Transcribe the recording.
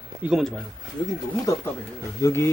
이거 먼저 봐요. 여기 너무 답답해. 여기.